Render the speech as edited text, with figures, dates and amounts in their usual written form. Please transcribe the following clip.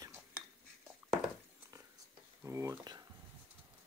Вот.